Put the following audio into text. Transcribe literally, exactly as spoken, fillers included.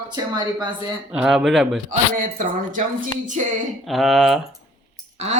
છે મારી પાસે. હા, બરાબર. અને ત્રણ ચમચી છે. હા. આ.